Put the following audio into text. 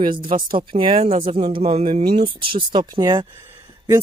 Jest 2 stopnie, na zewnątrz mamy minus 3 stopnie, więc